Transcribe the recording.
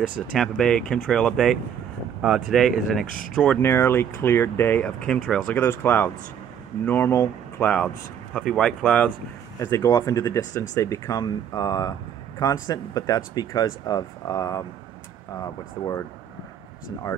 This is a Tampa Bay chemtrail update. Today is an extraordinarily clear day of chemtrails. Look at those clouds. Normal clouds. Puffy white clouds. As they go off into the distance, they become constant, but that's because of, what's the word? It's an art.